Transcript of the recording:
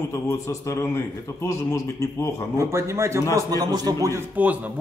Вот со стороны. Это тоже может быть неплохо. Но вы поднимаете вопрос, потому что будет поздно.